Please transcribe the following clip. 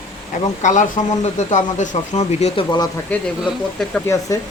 এবং কালার সম্বন্ধে তো আমাদের সবসময় ভিডিওতে বলা থাকে যেগুলো প্রত্যেকটা কি আছে।